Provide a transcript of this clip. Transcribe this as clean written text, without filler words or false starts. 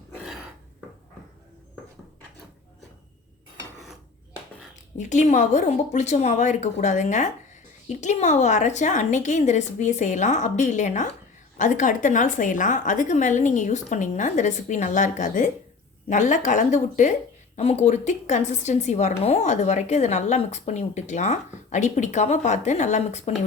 இட்லி மாவு ரொம்ப புளிச்ச மாவாக இருக்கக்கூடாதுங்க. இட்லி மாவு அரைச்சா அன்றைக்கே இந்த ரெசிபியை செய்யலாம். அப்படி இல்லைன்னா அதுக்கு அடுத்த நாள் செய்யலாம். அதுக்கு மேலே நீங்கள் யூஸ் பண்ணிங்கன்னா இந்த ரெசிபி நல்லா இருக்காது. நல்லா கலந்து விட்டு நமக்கு ஒரு திக் கன்சிஸ்டன்சி வரணும். அது வரைக்கும் இதை நல்லா மிக்ஸ் பண்ணி விட்டுக்கலாம். அடி பிடிக்காமல் பார்த்து நல்லா மிக்ஸ் பண்ணி.